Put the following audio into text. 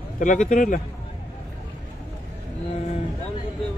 ତାଲା କେତେ ରହିଲା?